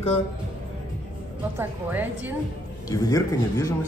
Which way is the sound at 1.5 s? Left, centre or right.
Centre.